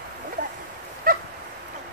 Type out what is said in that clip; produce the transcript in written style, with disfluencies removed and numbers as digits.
(no speech)